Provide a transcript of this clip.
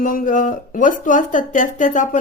मग वस्तू असतात त्याच त्याच आपण.